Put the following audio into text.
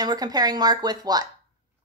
And we're comparing Mark with what?